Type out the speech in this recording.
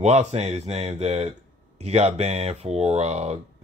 Well, I'm saying his name that he got banned for.